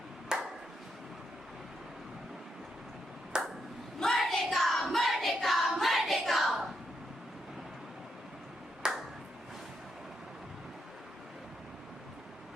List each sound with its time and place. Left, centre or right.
0.3 s ping: centre
3.3 s ping: centre
4.0 s child singing: centre
8.8 s ping: centre